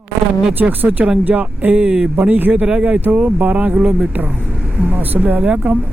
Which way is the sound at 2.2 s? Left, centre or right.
Right.